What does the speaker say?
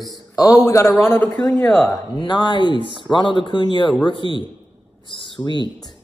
Oh, we got a Ronald Acuña. Nice. Ronald Acuña, rookie. Sweet.